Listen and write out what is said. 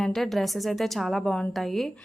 అంటే డ్రెస్సెస్ అయితే చాలా బాగుంటాయి.